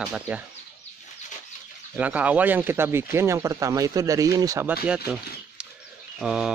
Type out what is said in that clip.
Sahabat ya. Langkah awal yang kita bikin yang pertama itu dari ini sahabat ya tuh.